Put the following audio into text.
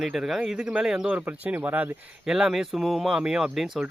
பண்ணிட்டு இருக்காங்க. இதுக்கு மேலே எந்த ஒரு பிரச்சனையும் வராது, எல்லாமே சுமூகமாக அமையும் அப்படின்னு சொல்லிட்டு.